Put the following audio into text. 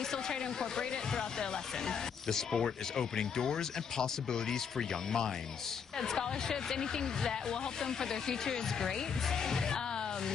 We still try to incorporate it throughout the lesson. The sport is opening doors and possibilities for young minds. And scholarships, anything that will help them for their future is great.